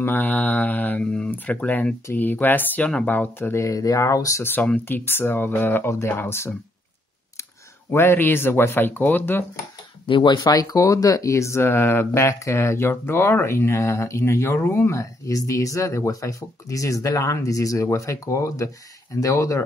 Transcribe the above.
Frequently question about the house, some tips of the house. Where is the Wi-Fi code? The Wi-Fi code is back your door in your room. Is this the Wi-Fi? This is the LAN. This is the Wi-Fi code, and the other.